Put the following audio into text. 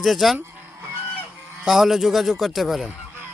নিতে চান তাহলে যোগাযোগ করতে পারেন।